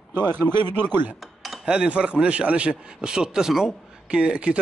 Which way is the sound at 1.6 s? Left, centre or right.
Right.